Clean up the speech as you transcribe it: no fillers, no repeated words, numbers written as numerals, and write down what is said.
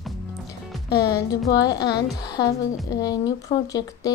Dubai and have a new project.